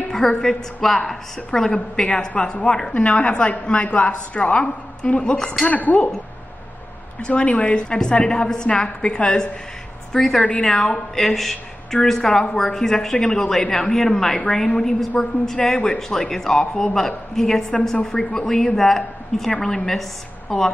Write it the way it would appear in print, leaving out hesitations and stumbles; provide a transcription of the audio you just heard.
Perfect glass for like a big ass glass of water. And now I have like my glass straw and it looks kind of cool. So anyways, I decided to have a snack because it's 3:30 now-ish. Drew just got off work. He's actually gonna go lay down. He had a migraine when he was working today, which like is awful, but he gets them so frequently that he can't really miss a lot.